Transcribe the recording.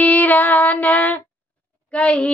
कई।